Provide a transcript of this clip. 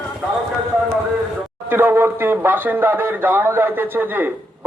দ্বারকেশ্বর নদীর তীরবর্তী বাসিন্দাদের জানানো যাইতেছে যে।